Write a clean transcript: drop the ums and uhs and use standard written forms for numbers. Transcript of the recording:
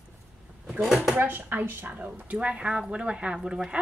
Gold Rush eyeshadow. Do I have, what do I have, what do I have?